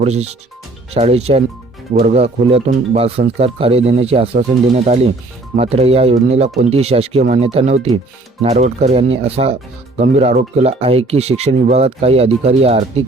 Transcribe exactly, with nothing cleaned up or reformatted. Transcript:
परिषद शाळेच्या वर्गखोल्यातून बालसंस्कार कार्य देण्याचे आश्वासन देण्यात आले. मात्र या योजनेला कोणतीही शासकीय मान्यता नव्हती. नारवटकर यांनी असा गंभीर आरोप केला आहे की शिक्षण विभागात काही अधिकारी आर्थिक.